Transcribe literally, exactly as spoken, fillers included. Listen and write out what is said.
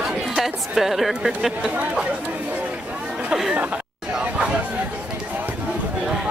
That's better. Oh, God.